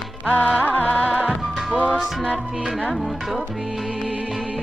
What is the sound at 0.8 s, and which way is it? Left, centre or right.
Music, left.